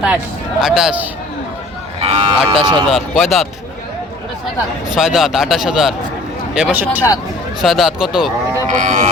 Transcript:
28, 28,000। কয় দাঁত? ছয় দাঁত, 28,000। এ পাশে ছয় দাঁত কত?